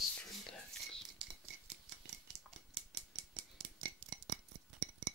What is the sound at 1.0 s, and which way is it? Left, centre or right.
Rattle, right.